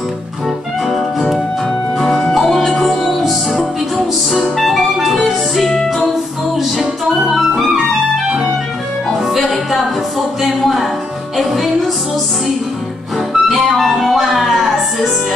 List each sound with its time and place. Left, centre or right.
2.0 s music: centre
2.6 s music: centre
9.2 s music: centre
13.3 s music: centre